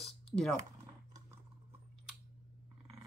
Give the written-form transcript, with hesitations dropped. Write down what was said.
You know.